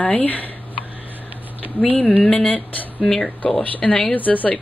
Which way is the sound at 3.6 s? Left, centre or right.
Left.